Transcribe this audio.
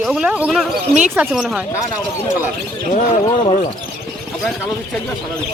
ওগুলো মিক্স আছে মনে হয়। না না, ওটা কোনো কালার। হ্যাঁ, ওটা ভালো না। আপনার কালো দিচ্ছে, সাদা দিচ্ছে।